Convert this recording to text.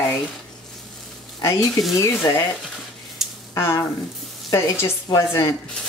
You can use it, but it just wasn't.